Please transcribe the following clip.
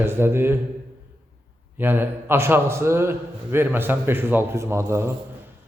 Mərkəzdədir. Yəni aşağısı verməsəm 500-600 manata.